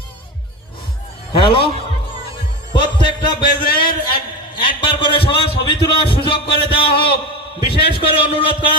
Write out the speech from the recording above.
Hello, প্রত্যেকটা বেজের একবার করে সবাই ছবি তোলার সুযোগ করে দেওয়া হোক, বিশেষ করে অনুরোধ করা।